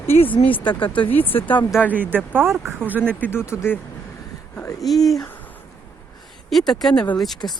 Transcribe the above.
І з міста Катовіце, там далі йде парк, вже не піду туди. І таке невеличке.